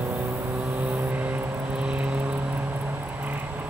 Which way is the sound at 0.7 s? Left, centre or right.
Right.